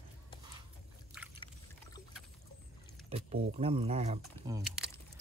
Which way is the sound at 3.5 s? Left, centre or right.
Centre.